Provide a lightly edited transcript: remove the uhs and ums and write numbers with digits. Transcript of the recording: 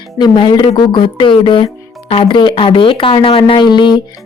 ನಿಮ್ಮೆಲ್ರಿಗೂ ಗೊತ್ತೇ ಇದೆ. ಆದ್ರೆ ಅದೇ ಕಾರಣವನ್ನ ಇಲ್ಲಿ.